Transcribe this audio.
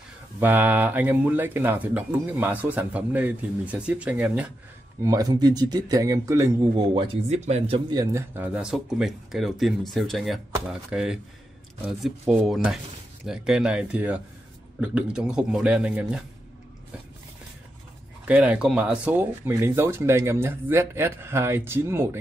Và anh em muốn lấy cái nào thì đọc đúng cái mã số sản phẩm đây thì mình sẽ ship cho anh em nhé. Mọi thông tin chi tiết thì anh em cứ lên Google và chữ zipman.vn nhé, là ra shop của mình. Cây đầu tiên mình sale cho anh em là cây Zippo này. Đấy, cây này thì được đựng trong cái hộp màu đen anh em nhé. Cây này có mã số mình đánh dấu trên đây anh em nhé, ZS291.